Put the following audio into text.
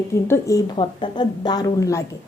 কিন্তু এই ভর্তাটা দারুণ লাগে।